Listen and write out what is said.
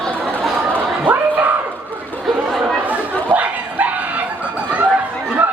What is that? What is that?